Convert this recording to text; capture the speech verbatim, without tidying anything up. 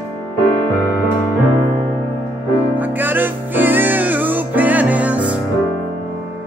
I got a few pennies.